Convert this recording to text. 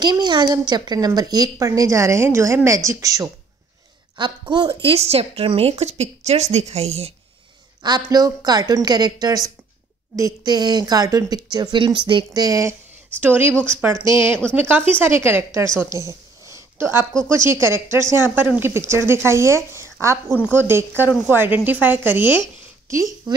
में आज हम चैप्टर नंबर 8 पढ़ने जा रहे हैं, जो है मैजिक शो। आपको इस चैप्टर में कुछ पिक्चर्स दिखाई है। आप लोग कार्टून कैरेक्टर्स देखते हैं, cartoon picture films देखते हैं, स्टोरी बुक्स पढ़ते हैं, उसमें काफ़ी सारे कैरेक्टर्स होते हैं। तो आपको कुछ ये कैरेक्टर्स यहाँ पर उनकी पिक्चर दिखाई है, आप उनको देखकर उनको आइडेंटिफाई करिए कि।